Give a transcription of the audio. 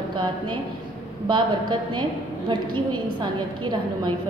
बाबरकत ने भटकी हुई इंसानियत की रहनुमाई।